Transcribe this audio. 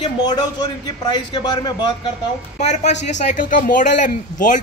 Models और इनकी price के बारे में बात करता हूँ। हमारे पास ये साइकिल का मॉडल है।